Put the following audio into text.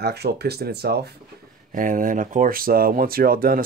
actual piston itself. And then of course, once you're all done